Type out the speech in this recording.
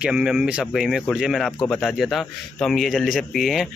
कि अम्मी सब गई में खुर्जे, मैंने आपको बता दिया था। तो हम ये जल्दी से पिए।